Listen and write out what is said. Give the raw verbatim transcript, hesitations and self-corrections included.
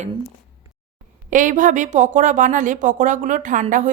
এইভাবে পকোড়া বানালে পকোড়াগুলো ঠান্ডা হয়ে।